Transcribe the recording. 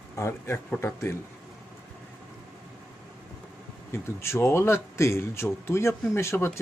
আর এক ফোঁটা তেল। কিন্তু জল আর তেল যতই আপনি মেশাবার